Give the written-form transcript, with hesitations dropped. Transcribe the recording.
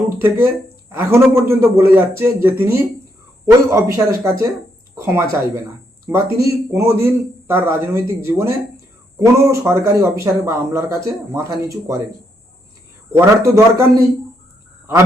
থেকে এখনও পর্যন্ত বলে যাচ্ছে যে তিনি ওই অফিসারের কাছে ক্ষমা চাইবে না, বা তিনি কোনো দিন তার রাজনৈতিক জীবনে কোনো সরকারি অফিসারের বা আমলার কাছে মাথা নিচু করেনি। করার তো দরকার নেই।